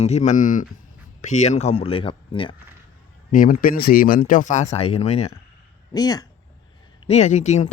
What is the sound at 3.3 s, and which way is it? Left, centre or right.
Speech, left.